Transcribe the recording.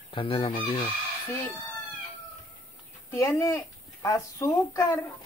Canela molida. Sí. Tiene azúcar.